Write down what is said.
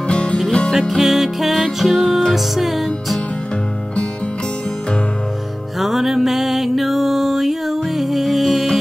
And if I can't catch your scent on a magnolia wing.